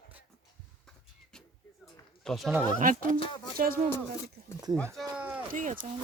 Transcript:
चस्मा लगाएको। আর তুমি চশমা ঠিক আছে।